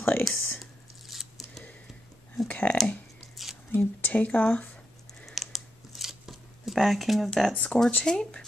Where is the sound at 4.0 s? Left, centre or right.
Left.